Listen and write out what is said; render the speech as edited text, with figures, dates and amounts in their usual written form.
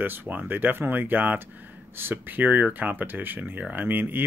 This one. They definitely got superior competition here. I mean,